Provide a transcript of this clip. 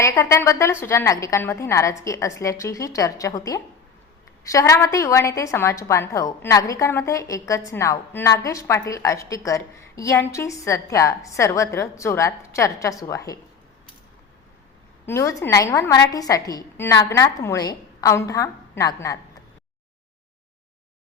कार्यकर्त्यांबद्दल सुजाण नागरिकांमध्ये नाराजगी असल्याचीही चर्चा होती. शहरामध्ये युवा नेते, समाज बांधव, नागरिकांमध्ये एकच नाव नागेश पाटील आष्टीकर यांची सध्या सर्वत्र जोरात चर्चा सुरू आहे. न्यूज 91 मराठीसाठी नागनाथ मुळे, औंढा नागनाथ.